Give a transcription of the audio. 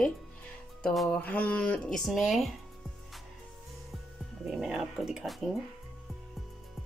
तो हम इसमें अभी मैं आपको दिखाती हूँ।